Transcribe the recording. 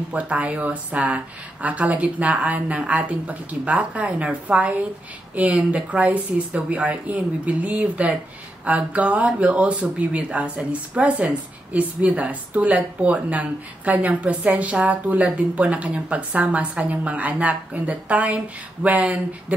Po tayo sa kalagitnaan ng ating pakikibaka in our fight, in the crisis that we are in. We believe that God will also be with us and His presence is with us. Tulad po ng kanyang presensya, tulad din po ng kanyang pagsama sa kanyang mga anak in the time when the